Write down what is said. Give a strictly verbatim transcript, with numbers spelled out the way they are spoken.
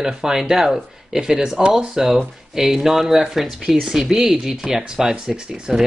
Gonna find out if it is also a non-reference P C B G T X five sixty. So the